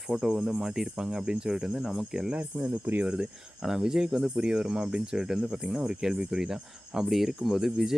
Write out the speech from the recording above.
Photo வந்து மாட்டியிருப்பாங்க அப்படின்னு சொல்லிட்டு வந்து நமக்கு எல்லாருக்குமே வந்து புரிய வருது. ஆனால் விஜய்க்கு வந்து புரிய வருமா அப்படின்னு சொல்லிட்டு வந்து பார்த்திங்கன்னா ஒரு கேள்விக்குறி தான். அப்படி இருக்கும்போது விஜய்.